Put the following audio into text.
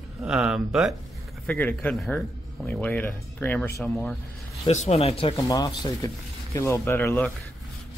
But I figured it couldn't hurt. Only weighed a gram or so more. This one I took them off so you could get a little better look.